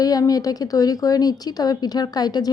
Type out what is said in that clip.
আমি এটাকে তৈরি করে নিচ্ছি। তবে পিঠার কাইটা।